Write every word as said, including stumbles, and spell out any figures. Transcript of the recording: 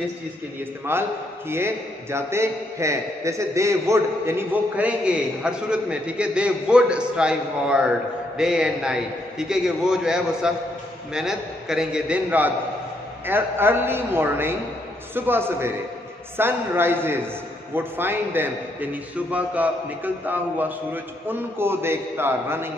इस चीज़ के लिए इस्तेमाल किए जाते हैं। जैसे they would यानी वो करेंगे हर सूरत में, ठीक है। They would strive hard day and night, ठीक है, कि वो जो है वो सख्त मेहनत करेंगे दिन रात। अर्ली मॉर्निंग, सुबह सवेरे, sunrises would find them, यानी सुबह का निकलता हुआ सूरज उनको देखता, रनिंग।